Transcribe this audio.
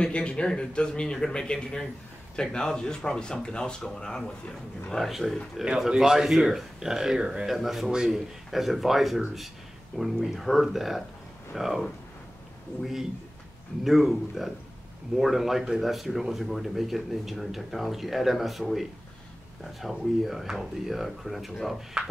Make engineering, it doesn't mean you're gonna make engineering technology. There's probably something else going on with you in your life. Actually, as At least advisors, here at MSOE, as advisors, when we heard that, we knew that more than likely that student wasn't going to make it in engineering technology at MSOE. That's how we held the credentials up.